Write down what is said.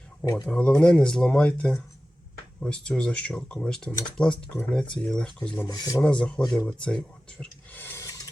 От, головне, не зламайте ось цю защолку. Бачите, вона з пластику гнеться, її легко зламати. Вона заходить в оцей отвір.